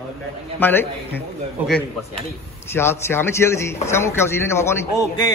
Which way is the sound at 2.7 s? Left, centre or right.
Centre.